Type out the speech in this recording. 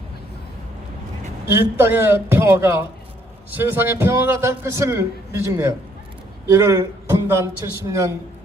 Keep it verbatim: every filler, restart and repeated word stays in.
이 땅의 평화가 세상의 평화가 될 것을 믿으며 이를 분단 칠십 년.